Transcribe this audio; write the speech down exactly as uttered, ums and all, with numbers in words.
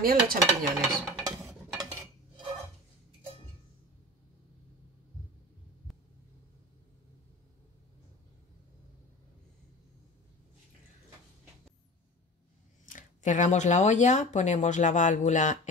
También los champiñones. Cerramos la olla, ponemos la válvula.